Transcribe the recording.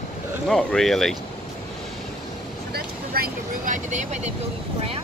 Not really. So that's Barangaroo over there where they're building ground.